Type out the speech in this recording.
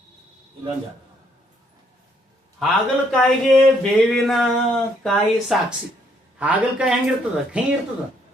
ಇಲ್ಲೊಂದು ಎರಡು. ಹಾಗಲಕಾಯಿಗೆ ಬೇವಿನ ಕಾಯಿ ಸಾಕ್ಷಿ. ಹಾಗಲಕಾಯಿ ಹೆಂಗಿರ್ತದ? ಕಹಿ ಇರ್ತದ.